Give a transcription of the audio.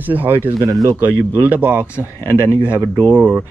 This is how it is going to look. You build a box and then you have a door.